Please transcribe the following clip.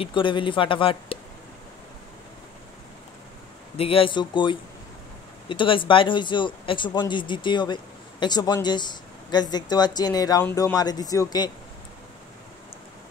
করে ফেলি ফাটাফাট। দিকে গাইস ও কই? এই তো গাইস বাইরে হয়েছে, 150 দিতেই হবে, 150। গাইস দেখতে পাচ্ছেন এই রাউন্ডও মারে দিছি ওকে।